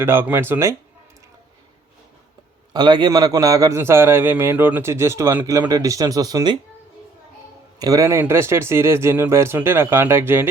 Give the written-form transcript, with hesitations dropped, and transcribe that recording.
Documents ఉన్నాయి. అలాగే మనకు Nagarjuna Sagar highway main road నుంచి just 1 kilometre distance వస్తుంది. ఎవరైనా interested, serious, genuine buyers ఉంటే నాకు కాంటాక్ట్ చేయండి.